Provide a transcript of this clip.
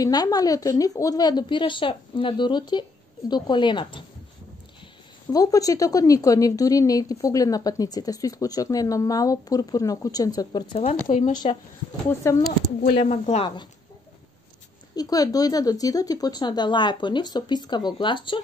И најмалиот од нив одва ја допираше на Дороти до колената. Во почетокот никој од нив дури не ги погледна патниците, со исклучок на едно мало пурпурно кученце од порцелан кое имаше посебно голема глава и кое дојде до ѕидот и почна да лае по нив со пискаво гласче.